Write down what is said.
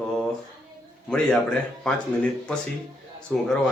તો મળીએ આપણે 5 મિનિટ પછી શું કરવા.